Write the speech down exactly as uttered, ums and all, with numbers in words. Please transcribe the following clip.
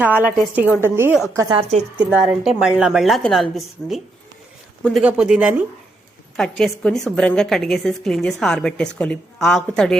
చాలా టేస్టీగా ఉంటుంది. ఒక్కసారి చేసి తిన్నారంటే మళ్ళా మళ్ళా తినాలనిపిస్తుంది. ముందుగా పుదీనాని కట్ చేసుకొని శుభ్రంగా కడిగేసేసి క్లీన్ చేసి ఆరబెట్టేసుకోవాలి. ఆకు తడి.